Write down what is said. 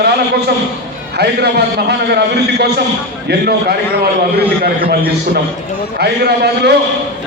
తరాల కోసం, హైదరాబాద్ మహానగర అభివృద్ధి కోసం ఎన్నో కార్యక్రమాలు, అభివృద్ధి కార్యక్రమాలు చేసుకున్నాం. హైదరాబాద్ లో.